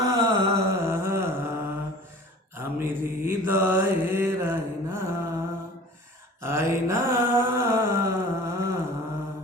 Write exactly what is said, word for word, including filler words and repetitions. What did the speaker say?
আমি হৃদয়ের আয়না, আয়না।